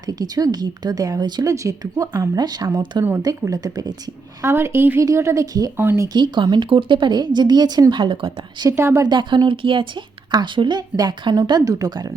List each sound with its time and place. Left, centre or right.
0.0 s speech: right
2.3 s speech: right
3.4 s speech: right
4.4 s speech: right
5.7 s speech: right
6.1 s speech: right
7.9 s a woman's voice: right
8.7 s speech: right
9.0 s a woman's voice: right
11.6 s speech: right